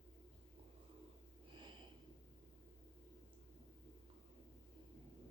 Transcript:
(no speech)